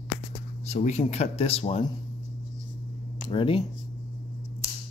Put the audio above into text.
So we can cut this one. Ready?